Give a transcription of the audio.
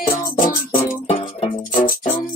Au banjo.